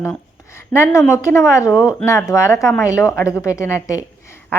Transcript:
నన్ను మొక్కిన వారు నా ద్వారకామాయిలో అడుగుపెట్టినట్టే.